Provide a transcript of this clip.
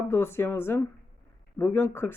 Dosyamızın bugün 40.